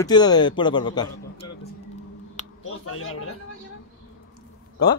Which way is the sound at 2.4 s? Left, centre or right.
Left.